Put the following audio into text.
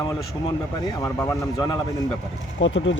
নাম হলো সুমন ব্যাপারী, আমার বাবার নাম জয়নাল আবেদিন ব্যাপারী। কতটুকু?